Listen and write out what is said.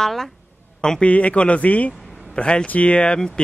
អំពី ecology ប្រហែលជា។